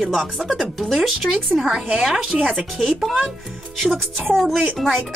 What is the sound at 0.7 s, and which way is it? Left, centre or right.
Speech, centre.